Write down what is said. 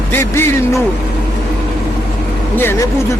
Дебільну. Ні, не буду.